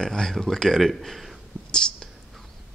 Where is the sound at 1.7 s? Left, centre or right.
Centre.